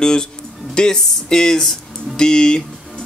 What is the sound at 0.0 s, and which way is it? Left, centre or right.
Speech, centre.